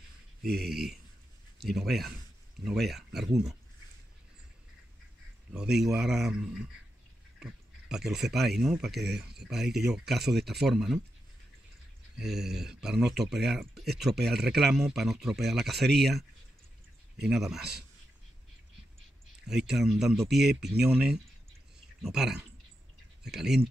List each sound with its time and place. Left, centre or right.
0.5 s speech: right
1.8 s speech: centre
5.5 s speech: centre
7.3 s speech: centre
9.0 s speech: right
9.5 s speech: centre
12.2 s speech: centre
19.4 s speech: centre